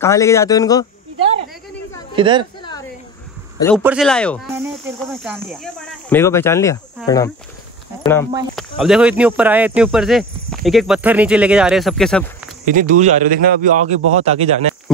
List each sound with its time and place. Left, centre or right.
0.0 s speech: centre
2.1 s a woman's voice: centre
3.5 s speech: centre
8.0 s speech: centre
12.7 s a man's voice: right